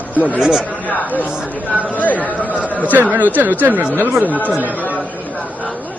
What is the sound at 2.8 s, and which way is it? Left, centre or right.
Speech, right.